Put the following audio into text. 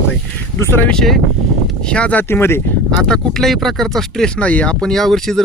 आहे. दुसरा विषय, ह्या जातीमध्ये आता कुठल्याही प्रकारचा स्ट्रेस नाही आहे. आपण यावर्षी जर